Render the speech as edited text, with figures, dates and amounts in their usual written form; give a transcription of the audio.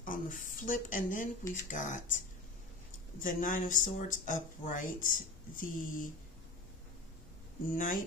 On the flip, and then we've got the Nine of Swords upright, the Knight